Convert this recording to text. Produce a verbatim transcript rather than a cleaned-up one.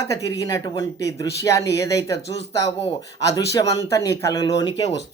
తిరిగినటువంటి దృశ్యాన్ని ఏదైతే చూస్తావో ఆ దృశ్యమంతా నీ కలలోనికే వస్తుంది.